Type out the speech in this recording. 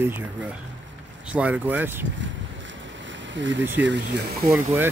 Here's your slider glass. This here is your quarter glass.